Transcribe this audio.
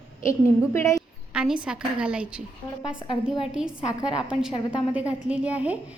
एक निंबू पिळायची आणि साखर घालायची. जवळपास अर्धी वाटी साखर आपण सरबतामध्ये घातलेली आहे.